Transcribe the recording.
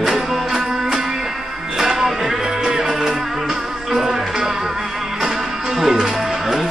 Who?